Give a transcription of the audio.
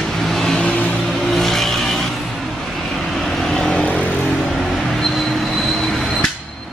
(no speech)